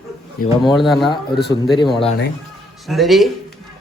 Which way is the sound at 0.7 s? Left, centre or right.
Centre.